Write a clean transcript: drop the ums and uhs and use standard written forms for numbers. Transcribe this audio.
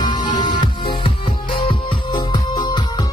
(no speech)